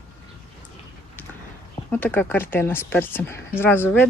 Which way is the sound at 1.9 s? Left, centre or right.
Centre.